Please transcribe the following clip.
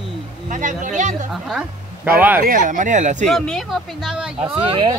Vanagloriando. Ajá. Cabal. Mariela, Mariela, sí. Lo mismo opinaba yo. Así es.